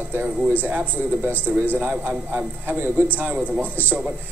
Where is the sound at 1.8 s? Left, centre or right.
Right.